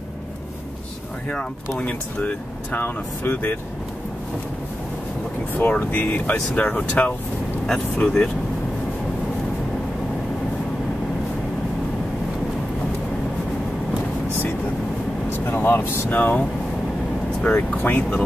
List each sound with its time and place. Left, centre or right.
1.8 s speech: left
2.8 s speech: left
5.5 s speech: left
6.3 s speech: centre
7.6 s speech: centre
15.3 s speech: left
17.8 s speech: left